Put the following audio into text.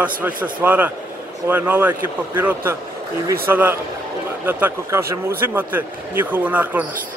Već se stvara ova nova ekipa Pirota i vi sada, da tako kažem, uzimate njihovu naklonost.